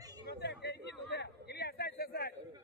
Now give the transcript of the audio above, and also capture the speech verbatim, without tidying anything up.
Руденко, иди туда. Илья, останься сзади.